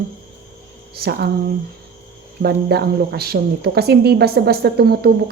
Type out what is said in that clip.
Saang banda ang lokasyon nito. Kasi hindi basta-basta tumutubo.